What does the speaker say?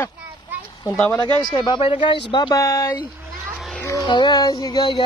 Kung tama na guys, kay bye-bye na guys. Bye-bye. Ayan, sige guys.